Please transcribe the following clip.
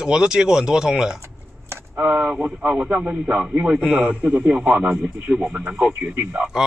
我都接过很多通了。我这样跟你讲，因为这个电话呢，也不是我们能够决定的。